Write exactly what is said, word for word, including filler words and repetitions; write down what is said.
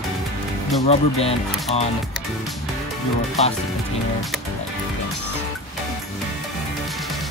the rubber band on your plastic container like this.